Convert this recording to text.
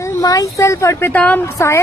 Myself Arpita.